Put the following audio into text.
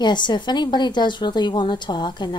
Yeah, so if anybody does really want to talk and